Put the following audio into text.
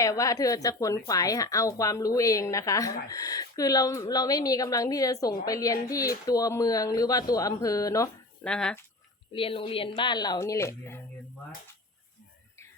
แต่ว่าเธอจะขวนขวายเอาความรู้เองนะคะ คือเราไม่มีกำลังที่จะส่งไปเรียนที่ตัวเมืองหรือว่าตัวอำเภอเนาะนะคะ เรียนโรงเรียนบ้านเรานี่แหละ เรียนโรงเรียนวัด